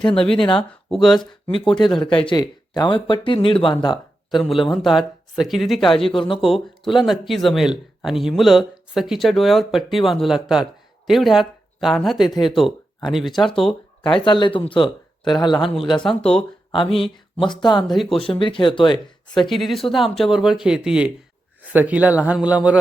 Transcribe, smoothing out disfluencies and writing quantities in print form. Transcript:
नवीन आहे ना, उगच मी कोठे धडकायचे, त्यामुळे पट्टी नीट बांधा. तर मुलं म्हणतात, सखी दिदी काळजी करू नको, तुला नक्की जमेल. आणि ही मुलं सखीच्या डोळ्यावर पट्टी बांधू लागतात. तेवढ्यात कान्हा तेथे येतो आणि विचारतो, काय चाललंय तुमचं? तर हा लहान मुलगा सांगतो, आम्ही मस्त आंधळी कोशिंबीर खेळतोय, सखी दिदी सुद्धा आमच्याबरोबर खेळतीये. सखीला लहान मुलांबरोबर.